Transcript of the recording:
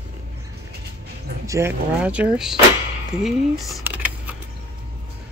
Jack Rogers. These.